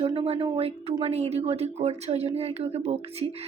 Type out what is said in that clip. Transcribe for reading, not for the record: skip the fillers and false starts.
জন্য মানে ও একটু মানে এদিক ওদিক করছে, ওই জন্যই আর কি ওকে বকছি।